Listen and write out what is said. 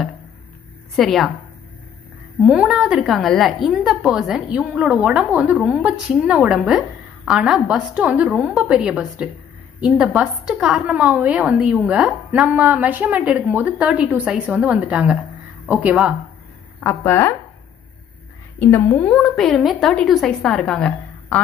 சரியா? மூணாவது இருக்காங்கல்ல இந்த பர்சன், இவங்களோட உடம்பு வந்து ரொம்ப சின்ன உடம்பு, ஆனால் பஸ்ட்டு வந்து ரொம்ப பெரிய பஸ்ட்டு. இந்த பஸ்ட்டு காரணமாகவே வந்து இவங்க நம்ம மெஷர்மெண்ட் எடுக்கும்போது 32 சைஸ் வந்து வந்துட்டாங்க. ஓகேவா? அப்போ இந்த மூணு பேருமே 32 சைஸ் தான் இருக்காங்க.